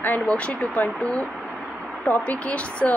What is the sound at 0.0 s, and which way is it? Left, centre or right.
Speech, left.